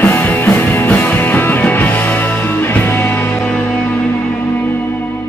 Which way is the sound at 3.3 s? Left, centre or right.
Centre.